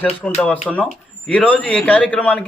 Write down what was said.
చేసుకుంటూ వస్తున్నాం. ఈరోజు ఈ కార్యక్రమానికి.